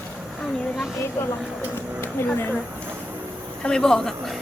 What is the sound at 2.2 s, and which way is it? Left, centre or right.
Speech, left.